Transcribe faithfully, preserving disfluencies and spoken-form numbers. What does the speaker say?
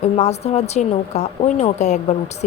ওই মাছ ধরার যে নৌকা, ওই নৌকায় একবার উঠছি।